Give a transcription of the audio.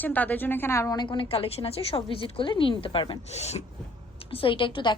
তাদের জন্য এখানে আরো অনেক অনেক কালেকশন আছে, সব ভিজিট করলে নিয়ে নিতে পারবেন। সো এটা একটু।